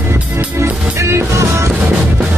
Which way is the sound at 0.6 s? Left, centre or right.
Right.